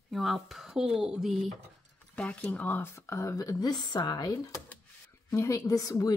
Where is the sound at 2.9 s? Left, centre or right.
Left.